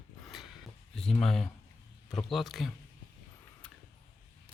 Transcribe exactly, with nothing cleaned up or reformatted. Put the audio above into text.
Знімаю прокладки.